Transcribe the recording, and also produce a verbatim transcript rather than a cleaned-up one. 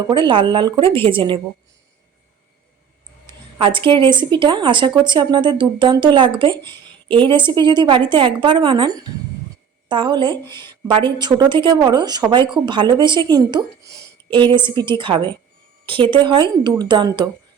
করে লাল লাল করে ভেজে নেব। আজকের রেসিপিটা আশা করছি আপনাদের দুর্দান্ত লাগবে। এই রেসিপি যদি বাড়িতে একবার বানান, তাহলে বাড়ির ছোট থেকে বড় সবাই খুব ভালোবেসে কিন্তু এই রেসিপিটি খাবে। খেতে হয় দুর্দান্ত।